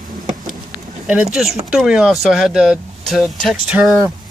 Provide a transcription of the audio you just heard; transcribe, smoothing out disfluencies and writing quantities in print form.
And it just threw me off, so I had to text her.